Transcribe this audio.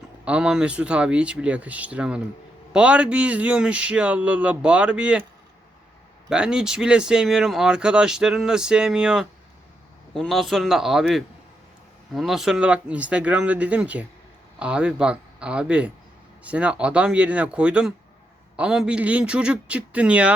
Ama Mesut abi hiç bile yakıştıramadım. Barbie izliyormuş ya, Allah Allah, Barbie'yi. Ben hiç bile sevmiyorum. Arkadaşlarım da sevmiyor. Ondan sonra da abi, ondan sonra da bak Instagram'da dedim ki abi bak abi, seni adam yerine koydum ama bildiğin çocuk çıktın ya.